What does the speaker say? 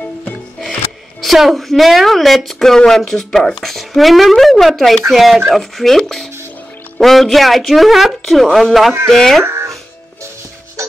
So now let's go on to Sparks. Remember what I said of tricks? Well, yeah, you have to unlock them.